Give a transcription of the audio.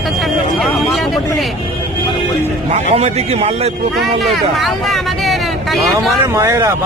অত্যাচার করছে মহিলাদের উপরে। মা কমিটি কি মালদায় প্রথম হলো এটা? মালদা আমাদের মানে মায়েরা।